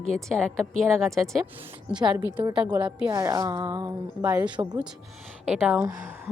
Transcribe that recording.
গিয়েছে। আর একটা পেয়ারা গাছ আছে যার ভিতরটা গোলাপি আর বাইরে সবুজ। এটাও।